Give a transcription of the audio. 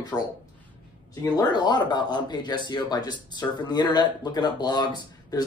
Control. So you can learn a lot about on-page SEO by just surfing the internet, looking up blogs. There's